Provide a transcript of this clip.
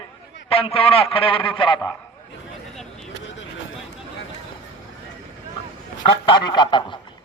55 आखाड्यावरती चला आता. कट्टा आणि काटा कुस्ती.